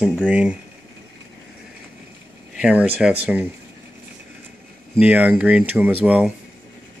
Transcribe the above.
Green. Hammers have some neon green to them as well.